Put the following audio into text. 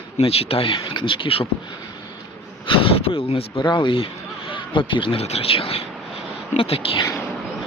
Не читає книжки, щоб пил не збирали і папір не витрачали. Ну таке.